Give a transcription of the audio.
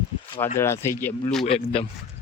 વાદળા થઈ ગયા બ્લુ એકદમ.